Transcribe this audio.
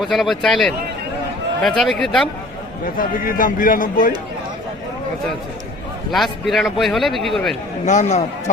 95 চাইলেন, বেচা বিক্রির দাম? বেচা বিক্রির দাম 92। আচ্ছা আচ্ছা, লাস্ট 92 হলে বিক্রি করবেন? না না।